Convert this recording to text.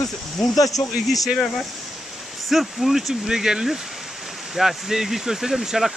Burada çok ilginç şeyler var. Sırf bunun için buraya gelinir. Ya size ilginç göstereceğim inşallah.